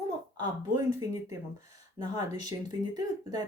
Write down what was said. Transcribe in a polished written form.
Або інфінітивом. Нагадую, що інфінітив відповідає.